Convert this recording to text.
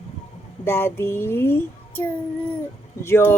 Daddy Joe.